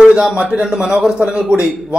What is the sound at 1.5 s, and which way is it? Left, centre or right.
Speech, right.